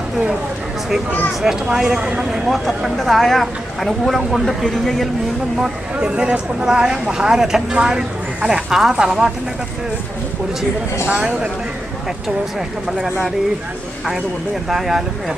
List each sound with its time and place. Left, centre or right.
1.4 s a woman's voice: centre
2.5 s speech: centre
5.5 s a woman's voice: centre
11.0 s speech: right
14.7 s a woman's voice: centre